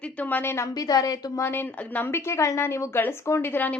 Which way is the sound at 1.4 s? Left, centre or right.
Left.